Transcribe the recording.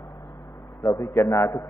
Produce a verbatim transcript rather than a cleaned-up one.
เราพิจารณาทุก